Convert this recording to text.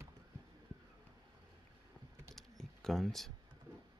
Can't.